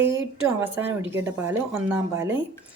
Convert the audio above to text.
ഏറ്റവും അവസാനം ഒഴിക്കേണ്ട പാല് ഒന്നാം പാല്.